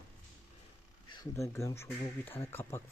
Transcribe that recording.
Şurada görmüş olduğunuz bir tane kapak.